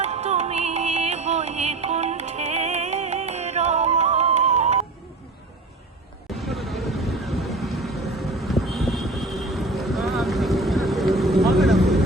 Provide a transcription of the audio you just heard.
তুমি বৈকুণ্ঠে রমা।